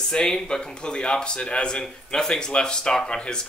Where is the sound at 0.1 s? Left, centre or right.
Centre.